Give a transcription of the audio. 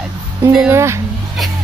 Nah.